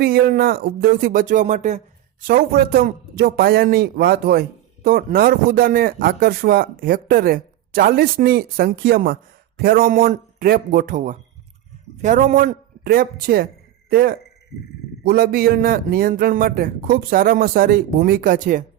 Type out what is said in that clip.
ઈયળના ઉપદ્રવથી બચવા માટે સૌપ્રથમ જો પાયાની વાત હોય તો નર ફૂદાને આકર્ષવા હેક્ટરે 40ની સંખ્યામાં ફેરોમોન ટ્રેપ ગોઠવવા. ફેરોમોન ટ્રેપ છે તે ગુલાબી ઈયળના નિયંત્રણ માટે ખૂબ સારામાં સારી ભૂમિકા છે.